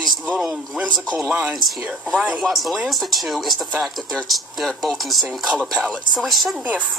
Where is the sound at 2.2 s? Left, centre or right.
Centre.